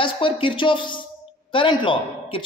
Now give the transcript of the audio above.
As per Kirchhoff's current law,